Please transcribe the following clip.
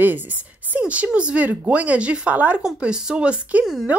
Vezes, sentimos vergonha de falar com pessoas que não